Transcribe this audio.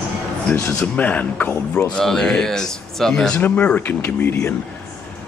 This is a man called Russell Hicks. Oh, there he is. What's up, man? He is an American comedian.